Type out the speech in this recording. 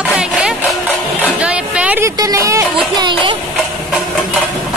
आएंगे जो ये पेड़ जितने नहीं है उतने आएंगे।